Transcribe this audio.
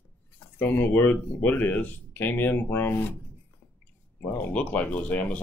Don't know what it is. Came in from, well, it looked like it was Amazon.